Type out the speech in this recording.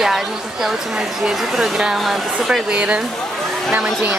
Viagem, porque é o último dia de programa do Super Guira, né, Amandinha?